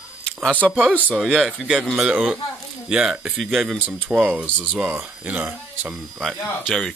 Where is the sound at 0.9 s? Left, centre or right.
Left.